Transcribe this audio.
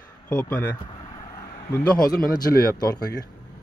Xo'p, mana. Bunda hozir mana jilayapti orqaga.